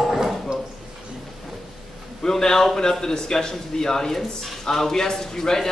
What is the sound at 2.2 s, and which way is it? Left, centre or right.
A man's voice, centre.